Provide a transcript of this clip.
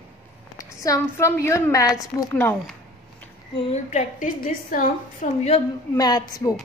Sum from your maths book now. We will practice this sum from your maths book.